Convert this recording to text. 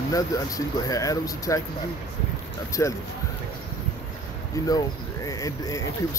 Another understanding, you're gonna have animals attacking you. I'm telling you. You know, and people.